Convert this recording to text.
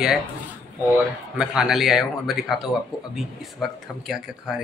है और मैं खाना ले आया हूँ और मैं दिखाता हूँ आपको अभी इस वक्त हम क्या क्या खा रहे हैं।